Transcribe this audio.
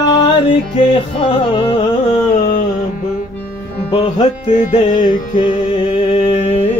प्यार के ख्वाब बहुत देखे।